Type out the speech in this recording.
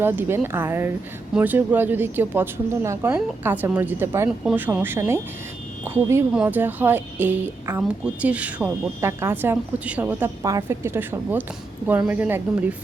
দিবেন। আর মরিচের গুঁড়া যদি কেউ পছন্দ না করেন, কাঁচামরিচ দিতে পারেন, কোনো সমস্যা নেই। খুবই মজা হয় এই আমকুচির শরবতটা। কাঁচা আমকুচির শরবতটা পারফেক্ট একটা শরবত, গরমের জন্য একদম।